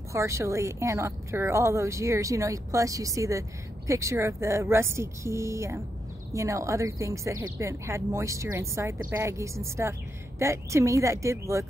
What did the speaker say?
Partially, and after all those years, you know, plus you see the picture of the rusty key and, you know, other things that had moisture inside the baggies and stuff. That, to me, that did look